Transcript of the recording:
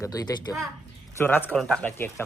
तू इथेच ठेव. चुराच करून टाकला केकचा.